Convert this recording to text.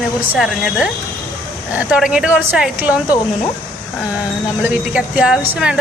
കുറിച്ച് അറിഞ്ഞത്. തുടങ്ങിയിട്ട് കുറച്ചായിട്ടുള്ളതെന്ന് തോന്നുന്നു. നമ്മൾ വീട്ടിലേക്ക് അത്യാവശ്യം വേണ്ട.